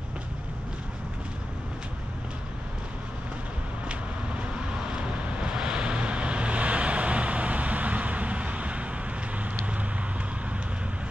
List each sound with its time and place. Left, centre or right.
3.9 s vehicle: right